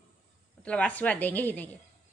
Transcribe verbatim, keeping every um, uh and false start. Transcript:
मतलब आशीर्वाद देंगे ही देंगे।